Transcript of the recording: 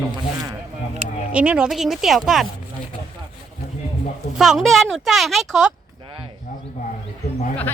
2,500 อีนี่หนูไปกินก๋วยเตี๋ยวก่อน 2 เดือนหนูจ่ายให้ครบ ได้ เช้าขึ้นมาเห็นต้นไม้